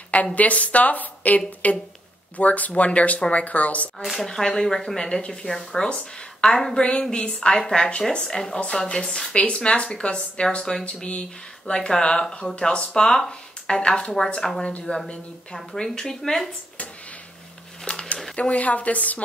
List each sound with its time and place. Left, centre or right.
0.1 s speech: left
4.2 s speech: centre
8.3 s speech: centre
9.3 s speech: left
10.6 s speech: centre
10.9 s speech: left
14.9 s speech: left
15.5 s speech: centre
17.9 s a sound: left
18.3 s speech: left